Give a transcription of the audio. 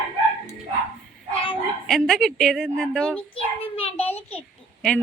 എന്താ കിട്ടിയത് ഇന്നെന്തോ? എനിക്കിന്ന് മെഡൽ കിട്ടി.